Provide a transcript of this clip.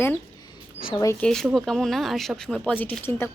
সবাইকে শুভকামনা আর সবসময় পজিটিভ চিন্তা।